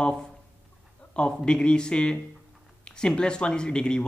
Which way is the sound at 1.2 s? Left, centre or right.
Centre.